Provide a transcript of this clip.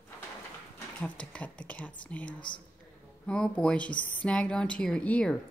Have to cut the cat's nails. Oh boy, she's snagged onto your ear.